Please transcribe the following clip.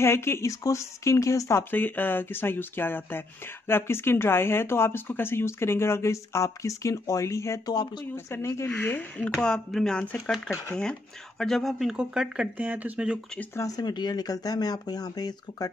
है कि इसको स्किन के हिसाब से किस तरह यूज़ किया जाता है। अगर आपकी स्किन ड्राई है तो आप इसको कैसे यूज़ करेंगे, और अगर आपकी स्किन ऑयली है तो आप इसको यूज़ करने के लिए इनको आप दरमियान से कट करते हैं, और जब आप इनको कट करते हैं तो इसमें जो कुछ इस तरह से मटेरियल निकलता है, मैं आपको यहाँ पे इसको कट।